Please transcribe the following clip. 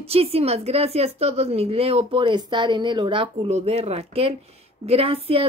Muchísimas gracias todos mis Leo por estar en el oráculo de Raquel. Gracias.